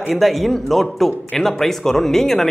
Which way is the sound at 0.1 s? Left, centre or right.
Centre.